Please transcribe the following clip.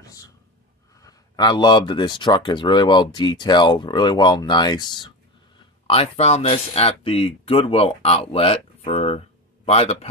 And I love that this truck is really well detailed, really well nice. I found this at the Goodwill outlet for by the